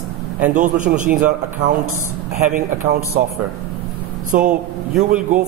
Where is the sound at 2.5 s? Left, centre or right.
Right.